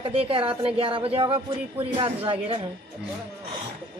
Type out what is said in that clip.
कदे के रात ने 11 बजे होगा, पूरी पूरी रात जागे रहे।